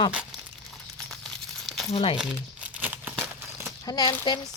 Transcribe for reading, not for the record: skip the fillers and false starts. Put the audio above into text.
เท่าไหร่ดี คะแนนเต็ม